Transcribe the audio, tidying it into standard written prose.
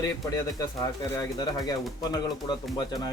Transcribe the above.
ಪಡೆಯೋದಕ್ಕೆ ಸಹಕಾರಿಯಾಗಿದ್ದಾರೆ. ಹಾಗೆ ಆ ಉತ್ಪನ್ನಗಳು ಕೂಡ ತುಂಬ ಚೆನ್ನಾಗಿ.